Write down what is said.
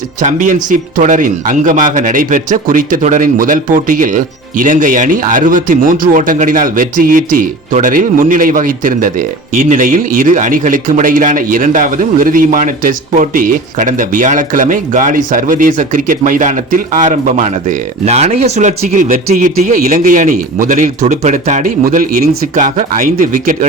Championship தொடரின் அங்கமாக நடைபெற்ற குறித்த தொடரின் முதல் போட்டியில் இலங்கை அணி 63 ஓட்டங்களினால் வெற்றியீட்டி தொடரில் முன்னிலை வகித்திருந்தது. இந்நிலையில் இரு அணிகளுக்கும் இடையிலான இரண்டாவதும் இறுதியுமான டெஸ்ட் போட்டி கடந்த வியாழக்கிழமை காலி சர்வதேச கிரிக்கெட் மைதானத்தில் ஆரம்பமானது. நாணய சுழற்சியில் வெற்றியீட்டிய இலங்கை அணி முதலில் துடுப்பெடுத்தாடி முதல் இன்னிங்ஸுக்காக 5 விக்கெட்.